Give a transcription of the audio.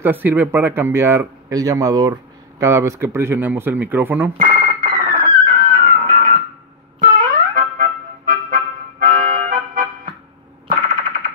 Esta sirve para cambiar el llamador cada vez que presionemos el micrófono.